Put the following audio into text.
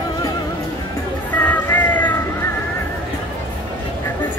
(no speech)